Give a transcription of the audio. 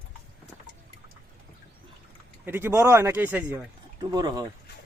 এটা কি বড় হয় নাকি এই সাইজই হয়? একটু বড় হয়।